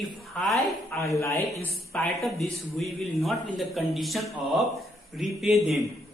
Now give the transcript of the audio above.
Our life. In spite of this, we will not be in the condition of repay them.